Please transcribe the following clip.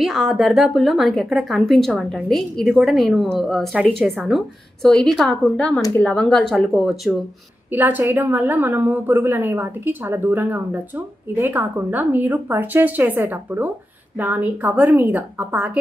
ఆ దరిదాపుల్లో మనకి ఎక్కడ కనిపించవంటండి. ఇది కూడా నేను స్టడీ చేశాను. సో ఇవి కాకుండా మనకి లవంగాలు చల్లుకోవచ్చు. ఇలా చేయడం వల్ల మనము పురుగులు అనే వాటికి చాలా దూరంగా ఉండొచ్చు. ఇదే కాకుండా మీరు పర్చేస్ చేసేటప్పుడు దాని కవర్ మీద ఆ ప్యాకెట్